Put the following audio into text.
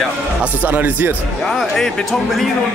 Hast du es analysiert? Ja, ey, Beton Berlin und